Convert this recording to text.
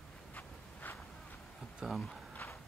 А там.